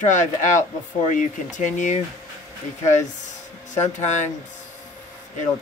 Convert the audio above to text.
Drive out before you continue, because sometimes it'll